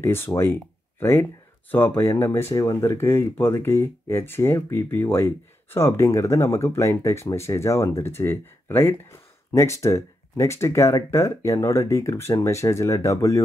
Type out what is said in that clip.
Is Y, right? So அப்போ என்ன message வந்திருக்கு இப்போதைக்கு? HAPPY. So அப்படிங்கிறது நமக்கு பிளைன் டெக்ஸ்ட் மெசேஜாக வந்துடுச்சு, right? Next character என்னோட டீக்ரிப்ஷன் மெசேஜில்.